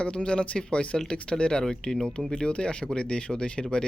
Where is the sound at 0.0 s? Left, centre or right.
Left.